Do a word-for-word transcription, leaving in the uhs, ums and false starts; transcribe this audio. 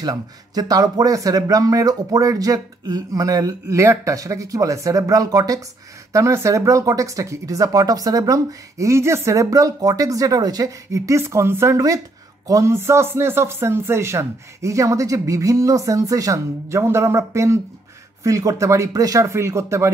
যে তার উপরে সেরেব্রামের ওপরের যে মানে লেয়ারটা সেটাকে কি বলে? Cerebral cortex. তার মানে সেরেব্রাল কর্টেক্সটা কি? It is a part of cerebrum. এই যে সেরেব্রাল কর্টেক্স যেটা রয়েছে, it is concerned with consciousness of sensation. এই যে আমাদের যে বিভিন্ন সেন্সেশন, যেমন ধরো আমরা পেন ফিল করতে পারি, প্রেশার ফিল করতে পারি।